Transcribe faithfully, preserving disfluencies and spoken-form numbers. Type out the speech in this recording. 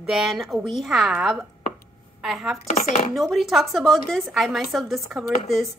Then we have, I have to say, nobody talks about this. I myself discovered this.